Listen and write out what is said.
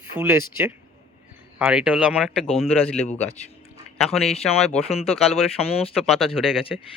ফুল এসছে। আর এটা হলো আমার একটা গন্ধরাজ লেবু গাছ। এখন এই সময় বসন্তকাল বলে সমস্ত পাতা ঝরে গেছে।